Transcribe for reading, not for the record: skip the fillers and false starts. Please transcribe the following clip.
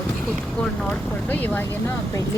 ಕುತ್ಕೊಂಡು ನೋಡಿಕೊಂಡು ಇವಾಗೇನೋ ಬೆಳ್ಳಿ.